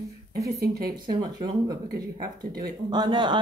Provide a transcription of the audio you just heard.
Everything takes so much longer because you have to do it on. I know.